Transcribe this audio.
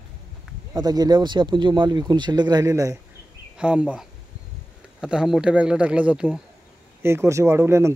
आता गेल्या वर्षी आपण जो माल विकून शिल्लक राहिलेला आहे हा आंबा आता हा मोठ्या बॅगला टाकला जातो. एक वर्ष वाढवल्यानंतर.